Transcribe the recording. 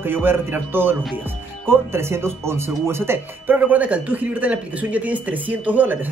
Que yo voy a retirar todos los días con 311 UST. Pero recuerda que al tú inscribirte en la aplicación ya tienes 300 dólares.